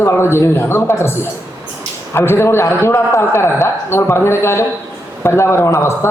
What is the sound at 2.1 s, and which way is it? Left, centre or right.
A man's voice, left.